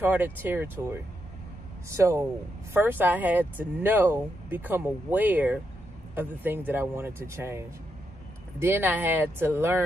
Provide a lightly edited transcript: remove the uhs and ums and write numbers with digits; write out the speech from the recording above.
Uncharted territory. So first I had to know, become aware of the things that I wanted to change. Then I had to learn.